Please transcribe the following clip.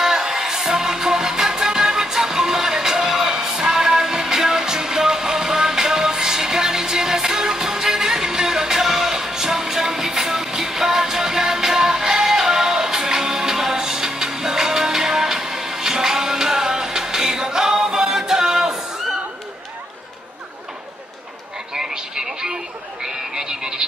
Someone call the doctor. 날 붙잡고 말해줘. 사랑은 병 중독 overdose. 시간이 지날수록 통제는 힘들어져. 점점 깊숙이 빠져간다. Ayo. Too much 너야. Your love 이건 overdose. I promise to tell the truth and nothing but the truth.